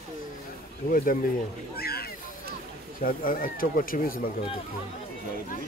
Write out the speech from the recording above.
Vuoi dammi? Cioè, a 3-4 mesi mancava di più.